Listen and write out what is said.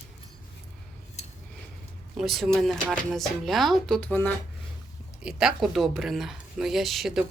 Ось у мене гарна земля, тут вона і так удобрена, але я ще